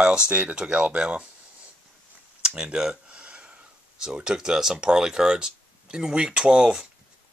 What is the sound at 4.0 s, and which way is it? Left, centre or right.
Speech, centre.